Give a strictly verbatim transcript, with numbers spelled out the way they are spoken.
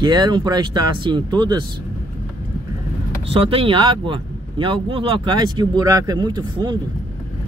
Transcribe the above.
Que eram para estar assim todas. Só tem água em alguns locais que o buraco é muito fundo.